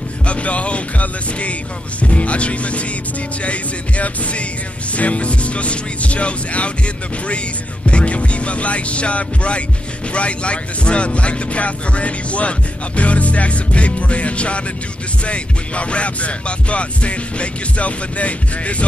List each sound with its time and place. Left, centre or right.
0.3 s speech: left
7.9 s speech: left